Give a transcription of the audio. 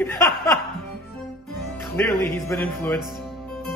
Clearly he's been influenced.